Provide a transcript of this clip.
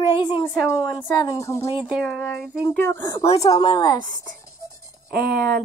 Racing 717 complete Theory Racing 2, but it's on my list. And